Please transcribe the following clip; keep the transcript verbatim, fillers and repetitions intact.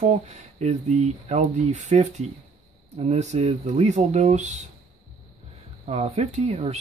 Is the L D fifty, and this is the lethal dose uh, fifty or